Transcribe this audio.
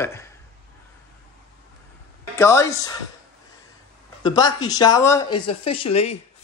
Guys, the Bakki shower is officially